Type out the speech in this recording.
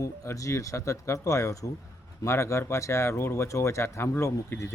અરજી સતત કરતો આવ્યો છું. મારા ઘર પાસે આ રોડ વચ્ચોવચ્ચ આ થાંભલો મૂકી દીધો.